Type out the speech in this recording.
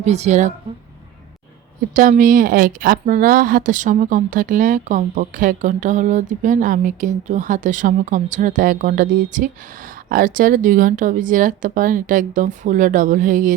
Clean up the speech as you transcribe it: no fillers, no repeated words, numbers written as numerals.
ভিজিয়ে রাখবো। এটা আমি আপনারা হাতের সময় কম থাকলে কমপক্ষে 1 ঘন্টা হলেও দিবেন। আমি কিন্তু হাতের সময় কম ছাড়া তাই 1 ঘন্টা দিয়েছি। আর চাইলে 2 ঘন্টাও ভিজিয়ে রাখতে পারেন। এটা একদম ফুলে ডবল হয়ে গিয়েছে।